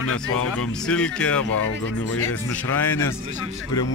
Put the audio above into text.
Mes valgom silkę, valgom įvairias mišrainės. Prie.